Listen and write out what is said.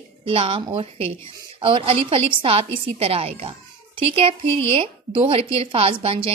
लाम और खे, और अलिफ अलिफ साथ इसी तरह आएगा, ठीक है। फिर ये दो हरफी अल्फाज बन जाएंगे।